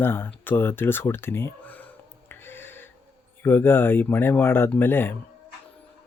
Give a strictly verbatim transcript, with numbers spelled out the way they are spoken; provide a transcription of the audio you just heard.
ತಿಳಿಸ್ಕೊಡ್ತೀನಿ. ಇವಾಗ ಈ ಮಣೆ ಮಾಡಾದಮೇಲೆ.